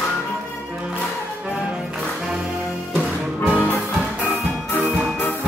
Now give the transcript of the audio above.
(no speech)